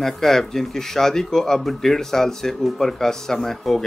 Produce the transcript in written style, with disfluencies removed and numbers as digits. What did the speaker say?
कैफ, जिनकी शादी को अब 1.5 साल से ऊपर का समय हो गया।